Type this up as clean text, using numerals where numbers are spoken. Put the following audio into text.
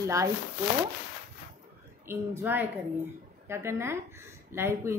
Life को enjoy करिए। क्या करना है? लाइफ को।